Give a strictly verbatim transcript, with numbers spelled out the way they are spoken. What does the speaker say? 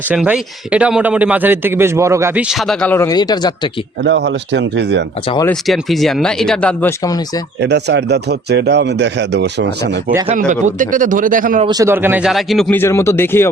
আসলেন ভাই, এটা মোটামুটি মাঝারির থেকে বেশ বড় গাভী, সাদা কালো রঙের। এটার জাতটা কি? এটা হলস্টেইন ফ্রিজিয়ান। আচ্ছা, হলস্টেইন ফিজিয়ান না? এটার দাঁত বয়স কেমন হয়েছে? এটা চার দাঁত হচ্ছে, এটা আমি দেখা দেবো, সমস্যা নাই। দেখান ভাই, প্রত্যেকটাতে ধরে দেখানোর অবশ্যই দরকার নেই, যারা কিনুক নিজের মতো দেখেই।